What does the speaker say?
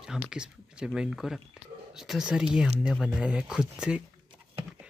हम किस पिक्चर में इनको रखते हैं। तो सर ये हमने बनाया है खुद से।